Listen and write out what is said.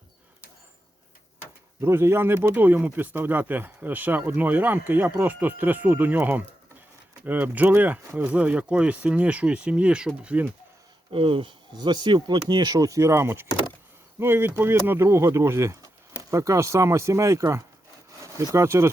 Друзі, я не буду йому підставляти ще одної рамки, я просто стрясу до нього бджоли з якоїсь сильнішої сім'ї, щоб він засів плотніше у ці рамочки. Ну і відповідно друга, друзі, така ж сама сімейка, яка через